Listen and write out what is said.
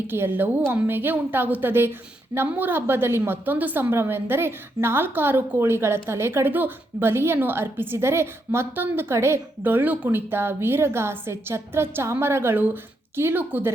ಎಲ್ಲವೂ ಒಮ್ಮೆಗೆ ಉಂಟಾಗುತ್ತದೆ. ನಮ್ಮೂರ ಹಬ್ಬದಲ್ಲಿ ಮತ್ತೊಂದು ಸಂಭ್ರಮವೆಂದರೆ ನಾಲ್ಕಾರು ಕೋಳಿಗಳ ತಲೆ ಕಡಿದು ಬಲಿಯನ್ನು ಅರ್ಪಿಸಿದರೆ, ಮತ್ತೊಂದು ಕಡೆ ಡೊಳ್ಳು ಕುಣಿತ, ವೀರಗಾಸೆ, ಛತ್ರ ಚಾಮರಗಳು, ಕೀಲು ಕುದುರೆ.